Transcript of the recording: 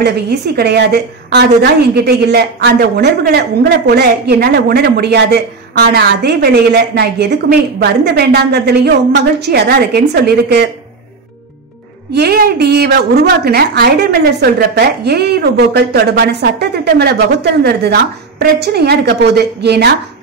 அவ்வளவு ஈஸி கிடையாது. அதுதான் என்கிட்ட இல்ல. அந்த உணர்வுகளை உங்களை போல என்னால உணர முடியாது. ஆனா அதே வேளையில நான் எதுக்குமே வருந்த வேண்டாங்கிறதுலயும் மகிழ்ச்சியா தான் இருக்கேன்னு சொல்லிருக்கு. AIDA உருவாக்குன ஐடர் மில்லர் சொல்றப்ப AI ரோபோக்கள் தொடர்பான சட்ட திட்டங்களை வகுத்தல்ங்கிறது தான் பிரச்சனையா இருக்க போகுது. ஏன்னா